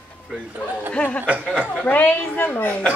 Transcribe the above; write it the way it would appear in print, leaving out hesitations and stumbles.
Praise the Lord. Praise the Lord.